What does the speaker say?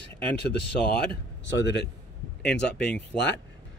and to the side so that it ends up being flat.